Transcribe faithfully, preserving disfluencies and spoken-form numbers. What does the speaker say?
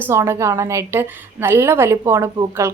Zone കാണാനായിട്ട്. നല്ല വലിപ്പമാണ് പൂക്കൾ.